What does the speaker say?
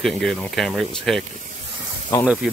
Couldn't get it on camera. It was hectic. I don't know if you'd